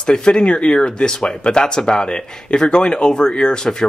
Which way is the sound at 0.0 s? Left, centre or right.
Left.